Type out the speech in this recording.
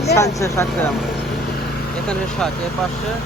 সানসে শাক খাই আমরা। এখানে শাক, এ পাশে।